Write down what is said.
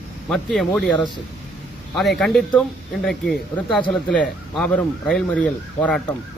மத்திய மோடி அரசு. அதை கண்டித்தும் இன்றைக்கு விருத்தாசலத்தில் மாபெரும் ரயில் மறியல் போராட்டம்.